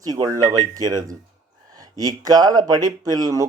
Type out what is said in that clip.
கொள்ள வைக்கிறது. இக்கால படிப்பில்.